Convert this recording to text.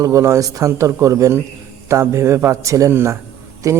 স্থানান্তর করবেন তা ভেবে পাচ্ছিলেন না। তিনি।